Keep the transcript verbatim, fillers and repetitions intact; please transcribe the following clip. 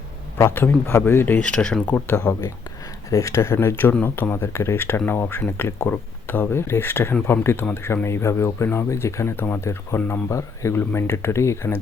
প্রাথমিকভাবে রেজিস্ট্রেশন করতে হবে। রেজিস্ট্রেশনের জন্য তোমাদেরকে রেজিস্টার নাও অপশানে ক্লিক করতে হবে। রেজিস্ট্রেশন ফর্মটি তোমাদের সামনে এইভাবে ওপেন হবে, যেখানে তোমাদের ফোন নাম্বার, এগুলো ম্যান্ডেটরি এখানে।